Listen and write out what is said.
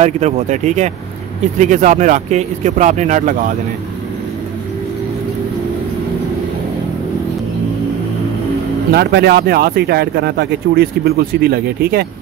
बाहर की तरफ होता है, ठीक है। इस तरीके से आपने रख के इसके ऊपर आपने नट लगा देना है। नट पहले आपने हाथ से ही टाइट करना है ताकि चूड़ी इसकी बिल्कुल सीधी लगे, ठीक है।